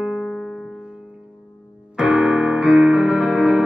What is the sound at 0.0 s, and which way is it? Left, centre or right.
Piano, right.